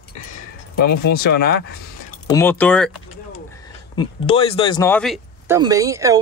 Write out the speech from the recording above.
Vamos funcionar. O motor 229 também é o